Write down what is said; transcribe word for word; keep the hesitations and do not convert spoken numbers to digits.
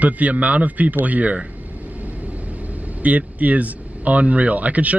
But the amount of people here, it is unreal. I could show